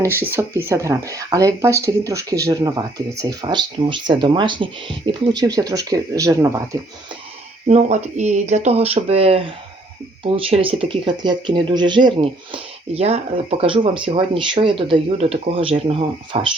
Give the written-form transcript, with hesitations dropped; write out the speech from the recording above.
650 грам. Але, як бачите, він трошки жирноватий, оцей фарш, тому що це домашній, і получився трошки жирноватий. Ну от і для того, щоб получилися такі котлетки не дуже жирні, я покажу вам сьогодні, що я додаю до такого жирного фаршу.